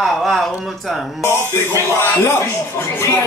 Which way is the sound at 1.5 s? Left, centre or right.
Left.